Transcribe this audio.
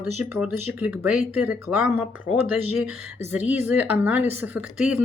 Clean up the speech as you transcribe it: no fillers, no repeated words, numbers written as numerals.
Продажі, продажі, клікбейти, реклама, продажі, зрізи, аналіз ефективності.